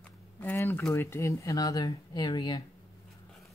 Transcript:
And glue it in another area.